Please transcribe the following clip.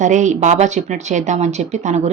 సరే బాబా చెప్పినట్టు చేద్దామని చెప్పి తన గురించి.